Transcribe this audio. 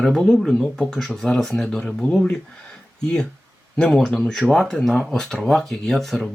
Риболовлю, але поки що зараз не до риболовлі і не можна ночувати на островах, як я це робив.